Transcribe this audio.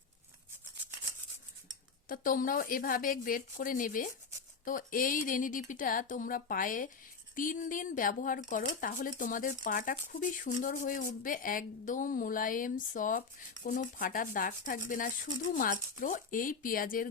তো তোমরাও এভাবে গ্রেট করে নেবে। তো এই রেনিডিপিটা তোমরা পায়ে 3 দিন ব্যবহার করো, তাহলে তোমাদের পাটা খুবই সুন্দর হয়ে উঠবে, একদম মোলায়েম সফট, কোনো ফাটার দাগ থাকবে না, শুধুমাত্র এই পেঁয়াজের।